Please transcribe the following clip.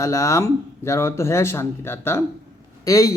সালাম, যার অর্থ হ্যাঁ শান্তিদাতা। এই।